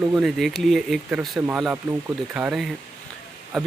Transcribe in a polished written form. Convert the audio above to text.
लोगों ने देख लिए, एक तरफ से माल आप लोगों को दिखा रहे हैं। अभी।